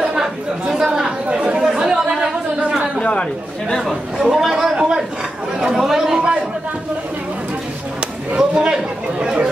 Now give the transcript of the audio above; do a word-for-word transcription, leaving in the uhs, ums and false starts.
Mobile mobile mobile.